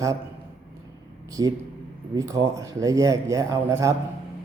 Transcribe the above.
ครับ คิดวิเคราะห์และแยกแยะเอานะครับ